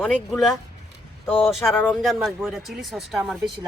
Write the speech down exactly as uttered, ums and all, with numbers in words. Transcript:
অনেকগুলা। তো সারা রমজান মাস বইরা চিলি সসটা আমার বেশি।